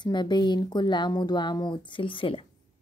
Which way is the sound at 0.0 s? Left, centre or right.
Centre.